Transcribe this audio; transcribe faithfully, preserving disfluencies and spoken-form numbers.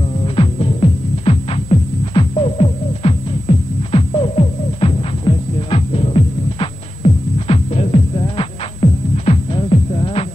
(no speech)